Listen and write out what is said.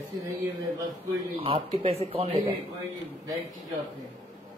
नहीं है मेरे पास कोई नहीं। आपके पैसे कौन लेगा? कोई नहीं, बैंक की जॉब है।